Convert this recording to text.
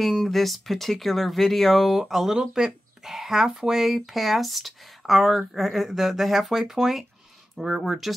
This particular video a little bit halfway past our the halfway point. We're just